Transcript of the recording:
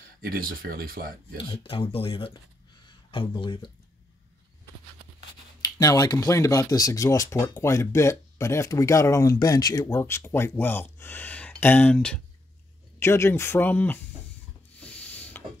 It is a fairly flat, yes. I would believe it. I would believe it. Now, I complained about this exhaust port quite a bit, but after we got it on the bench, it works quite well. And judging from